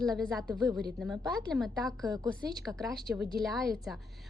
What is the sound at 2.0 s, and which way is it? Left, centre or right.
Speech, centre.